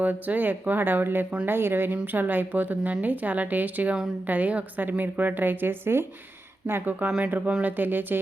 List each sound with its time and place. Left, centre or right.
0.0 s a woman's voice: right